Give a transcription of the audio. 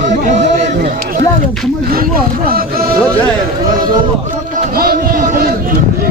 لا لا.